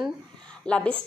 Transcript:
లభిస్తుంది.